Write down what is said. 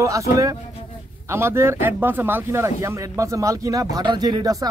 আসলে আমাদের অ্যাডভান্সে মাল কিনা রাখি, আমরা অ্যাডভান্সে মাল কিনা ভাটার যে রেট আছে।